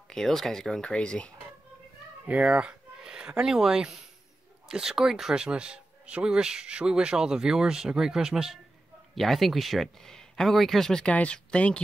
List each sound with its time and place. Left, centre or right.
0.1 s speech: centre
2.2 s speech: centre
9.1 s speech: centre